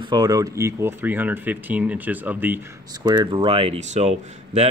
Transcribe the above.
Photo to equal 315 inches of the squared variety. So that